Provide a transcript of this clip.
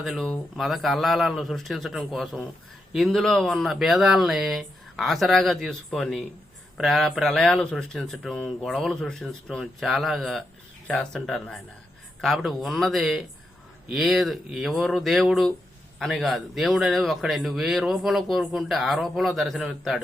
మత కల్లాలను సృష్టించడం కోసం ఇందులో ఉన్న భేదాలని ఆసరాగా తీసుకొని ప్రళయాలు సృష్టించటం, గొడవలు సృష్టించటం చాలా చేస్తుంటారు నాయన. కాబట్టి ఉన్నది ఎవరు దేవుడు అని కాదు, దేవుడు అనేది ఒక్కడే. నువ్వు ఏ రూపంలో కోరుకుంటే ఆ రూపంలో దర్శనమిస్తాడు.